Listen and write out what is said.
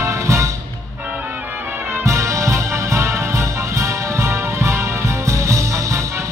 (no speech)